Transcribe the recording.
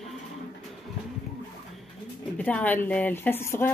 بتاع الفاس الصغير.